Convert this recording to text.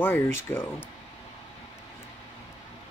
Wires go.